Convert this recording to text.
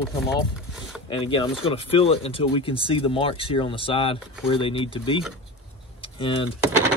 Will come off. And again, I'm just going to fill it until we can see the marks here on the side where they need to be. And